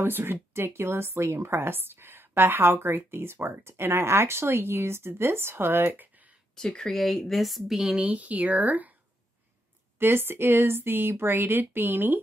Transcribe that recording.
Was ridiculously impressed by how great these worked. And I actually used this hook to create this beanie here. This is the braided beanie.